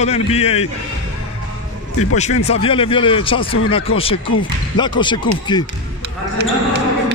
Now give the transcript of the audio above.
NBA i poświęca wiele, wiele czasu dla koszykówki.